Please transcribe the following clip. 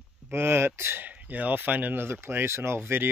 But yeah, I'll find another place and I'll video.